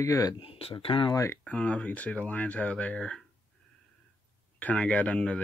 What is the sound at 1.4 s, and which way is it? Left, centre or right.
Speech, left.